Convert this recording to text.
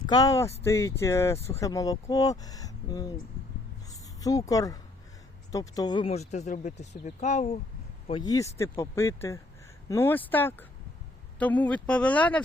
Кава, стоїть сухе молоко, цукор. Тобто ви можете зробити собі каву, поїсти, попити. Ну, ось так. Тому відповіла на